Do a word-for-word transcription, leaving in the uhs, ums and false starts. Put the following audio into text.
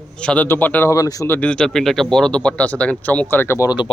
সাথে দোপাট্টাটা হবে অনেক সুন্দর ডিজিটাল প্রিন্ট একটা বড় দোপাট্টা আছে। দেখেন, চমৎকার একটা বড় দোপাট্টা।